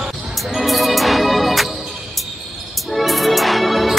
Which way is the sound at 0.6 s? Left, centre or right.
Centre.